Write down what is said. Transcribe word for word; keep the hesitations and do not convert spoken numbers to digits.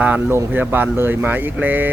โรงพยาบาลเลยมาอีกแล้